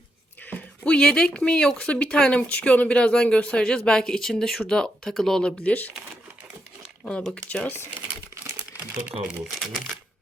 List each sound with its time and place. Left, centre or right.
0.5 s speech: centre
7.0 s speech: centre
8.7 s crumpling: right
9.2 s speech: centre